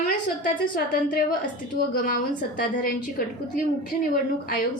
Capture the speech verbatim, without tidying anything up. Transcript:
त्यामुळे स्वतःचे स्वातंत्र्य व अस्तित्व गमावून सत्ताधाऱ्यांची कठपुतली मुख्य निवडणूक आयोग.